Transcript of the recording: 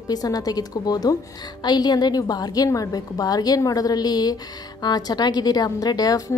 ರುಪೀಸನ್ನು ತೆಗೆದುಕೋಬೋದು. ಇಲ್ಲಿ ಅಂದರೆ ನೀವು ಬಾರ್ಗೇನ್ ಮಾಡಬೇಕು. ಬಾರ್ಗೇನ್ ಮಾಡೋದ್ರಲ್ಲಿ ಚೆನ್ನಾಗಿದ್ದೀರಾ ಅಂದರೆ.